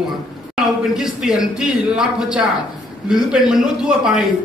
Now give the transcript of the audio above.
เราเป็นคริสเตียนที่รักพระเจ้า หรือเป็นมนุษย์ทั่วไป